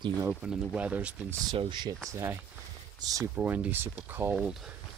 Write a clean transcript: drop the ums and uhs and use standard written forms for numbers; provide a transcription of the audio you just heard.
Open, and the weather's been so shit today. It's super windy, super cold.